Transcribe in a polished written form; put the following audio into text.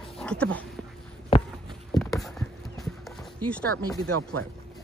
Get the ball. You start, maybe they'll play.